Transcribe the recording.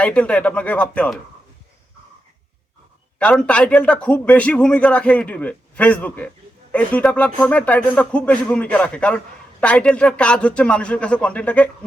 টাইটেলটা, এটা আপনাকে ভাবতে হবে, কারণ টাইটেলটা খুব বেশি ভূমিকা রাখে ইউটিউবে, ফেসবুকে, এই দুইটা প্ল্যাটফর্মে টাইটেলটা খুব বেশি ভূমিকা রাখে। কারণ টাইটেলটার কাজ হচ্ছে মানুষের কাছে কন্টেন্টটাকে।